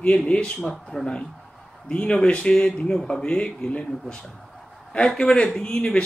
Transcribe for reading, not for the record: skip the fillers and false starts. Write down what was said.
Lace মাত্র নাই, দীন বেশে দীনভাবে গেলেন গোসাই। একেবারে দীন।